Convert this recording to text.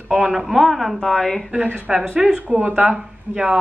On maanantai 9. päivä syyskuuta ja